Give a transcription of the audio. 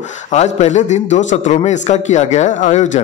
आज पहले दिन दो सत्रों में इसका किया गया आयोजन।